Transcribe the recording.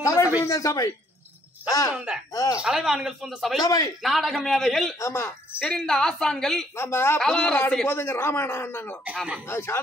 சபை சூழ்ந்த சபை, கலைவான்கள் சூழ்ந்த சபை, சபை, நாடக மேதைகள், ஆமா, தெரிந்த ஆசான்கள். நம்ம ஆடும்போது இங்க ராமாயணம் ஆடினாங்களாம். ஆமா.